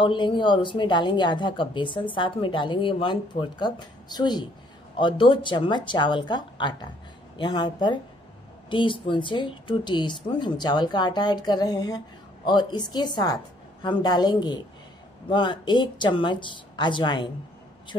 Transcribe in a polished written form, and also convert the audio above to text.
लेंगे और उसमें डालेंगे आधा कप बेसन, साथ में डालेंगे 1/4 कप सूजी और 2 चम्मच चावल का आटा। यहाँ पर टीस्पून से 2 टीस्पून हम चावल का आटा ऐड कर रहे हैं और इसके साथ हम डालेंगे 1 चम्मच अजवाइन।